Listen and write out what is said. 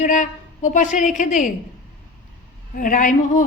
ওপাশে রেখে দে। রায়মোহন।